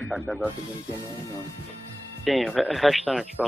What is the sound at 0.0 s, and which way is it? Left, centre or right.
Speech, centre.